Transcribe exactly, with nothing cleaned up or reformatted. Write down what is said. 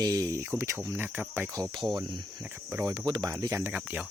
คุณผู้ชมนะครับไปขอพรนะครับรอยพระพุทธบาทด้วยกันนะครับเดี๋ยว